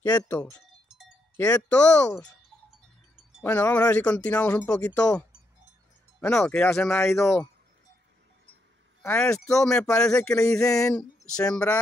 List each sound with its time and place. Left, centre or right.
0.0 s speech: centre
0.4 s a sound: centre
1.3 s speech: centre
3.3 s speech: centre
9.0 s speech: centre
10.7 s speech: centre
11.3 s speech: centre